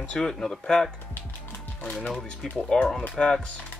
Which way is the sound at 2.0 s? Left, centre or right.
Centre.